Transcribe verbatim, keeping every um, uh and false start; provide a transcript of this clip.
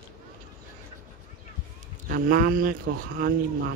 A mamy, kochani, mamy.